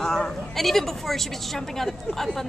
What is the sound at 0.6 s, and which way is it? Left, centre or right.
Speech, centre.